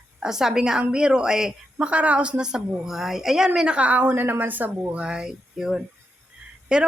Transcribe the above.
Sabi nga ang biro ay makaraos na sa buhay. Ayan, may nakaahon na naman sa buhay. Yun. Pero